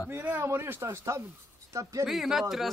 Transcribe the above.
Mi nemamo ništa, šta pjenica? Mi metre.